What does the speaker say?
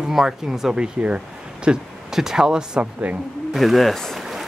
Markings over here to tell us something. Look at this.